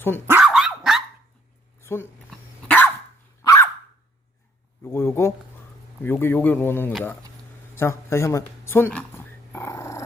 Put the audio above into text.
손, 손. 요거, 요게 로는 거다. 자, 다시 한번 손.